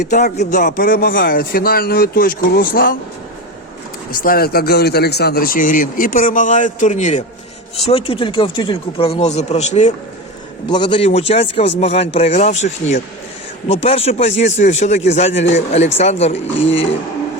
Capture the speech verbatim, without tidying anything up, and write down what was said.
Итак, да, перемагает финальную точку Руслан. Ставят, как говорит Александр Чигрин, и перемагает в турнире. Все тютелька в тютельку прогнозы прошли. Благодарим участников змагань, проигравших нет. Но першу позицию все-таки заняли Александр и.